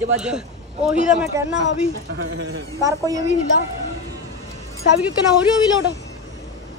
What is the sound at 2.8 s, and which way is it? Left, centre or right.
Speech, centre.